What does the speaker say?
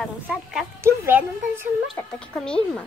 Bagunçado, por causa que o velho não tá deixando mostrar. Tô aqui com a minha irmã.